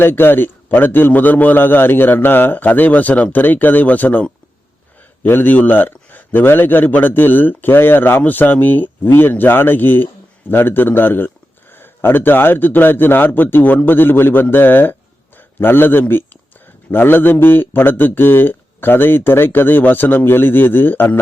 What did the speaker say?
வேலைக்காரி படத்தில் முதல் முதலாக அறிஞர் அண்ணா கதை வசனம், திரைக்கதை வசனம் எழுதியுள்ளார். இந்த வேலைக்காரி படத்தில் KR Ramasamy, VN Janaki நடித்திருந்தார்கள். அடுத்து 1949 வெளிவந்த நல்லதம்பி படத்துக்கு கதை, திரைக்கதை, வசனம் எழுதியது அண்ணா.